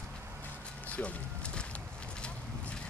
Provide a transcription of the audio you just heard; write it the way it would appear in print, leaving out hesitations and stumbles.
Siomi.